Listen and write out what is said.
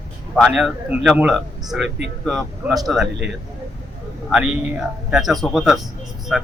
पाण्या तुंबल्यामुळं सगळे पीक नष्ट झालेले आहेत आणि त्याच्यासोबतच.